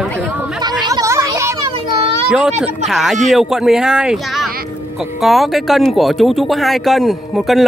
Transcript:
Vô thả diều quận 12. Có cái cân của chú có hai cân, một cân.